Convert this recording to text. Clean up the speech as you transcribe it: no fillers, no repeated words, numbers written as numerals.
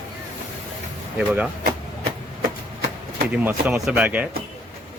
हे बघा, किती मस्त मस्त बॅग आहे.